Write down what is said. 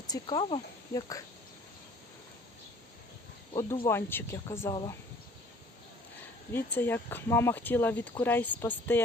Цікаво, як одуванчик, я казала. Дивіться, як мама хотіла від курей спасти.